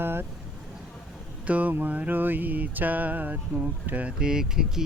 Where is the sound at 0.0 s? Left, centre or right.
Right.